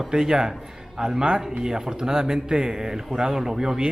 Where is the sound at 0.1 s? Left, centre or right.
Centre.